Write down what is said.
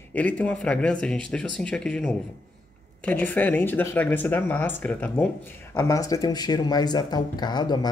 Ele tem uma fragrância, gente, deixa eu sentir aqui de novo, que é diferente da fragrância da máscara, tá bom? A máscara tem um cheiro mais atalcado,